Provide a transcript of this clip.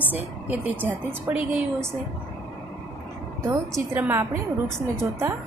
હશે કે તે જાતે જ પડી ગયું હશે? તો ચિત્રમાં આપણે વૃક્ષને જોતા.